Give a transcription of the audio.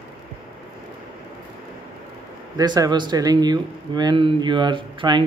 This I was telling you, when you are trying